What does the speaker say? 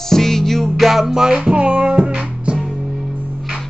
See, you got my heart.